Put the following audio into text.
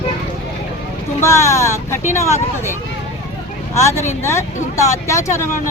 ತುಂಬ ಕಠಿಣವಾಗುತ್ತದೆ. ಆದ್ದರಿಂದ ಇಂಥ ಅತ್ಯಾಚಾರಗಳನ್ನು.